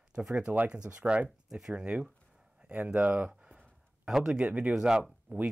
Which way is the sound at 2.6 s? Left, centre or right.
Right.